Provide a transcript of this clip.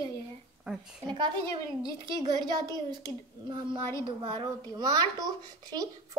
है। अच्छा। मैंने कहा था जब जिसकी घर जाती है उसकी हमारी दोबारा होती है। 1 2 3।